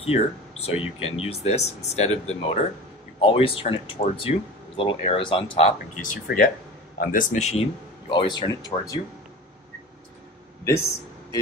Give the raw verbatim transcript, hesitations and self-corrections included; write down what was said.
Here, so you can use this instead of the motor. You always turn it towards you. There's little arrows on top in case you forget. On this machine, you always turn it towards you. This